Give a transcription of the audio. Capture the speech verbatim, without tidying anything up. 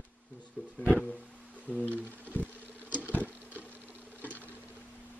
Miskatonic Team.